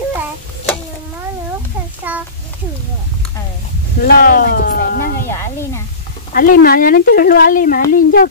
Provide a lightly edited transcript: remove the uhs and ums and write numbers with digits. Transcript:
Lo. Ali mà nó chứ lo Ali mà Ali cho.